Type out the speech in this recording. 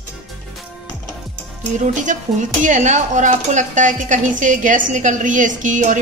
तो ये रोटी जब फूलती है ना और आपको लगता है कि कहीं से गैस निकल रही है इसकी और ये